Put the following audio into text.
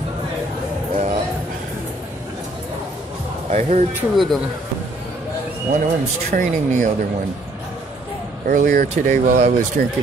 I heard two of them. One of them's training the other one. Earlier today while I was drinking.